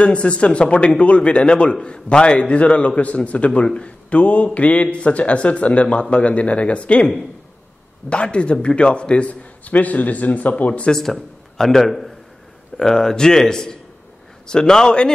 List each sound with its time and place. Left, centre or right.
0.0 s a man's voice: left
3.6 s a man's voice: left
4.1 s speech: left
8.1 s a man's voice: left
10.9 s a man's voice: centre
12.7 s a man's voice: centre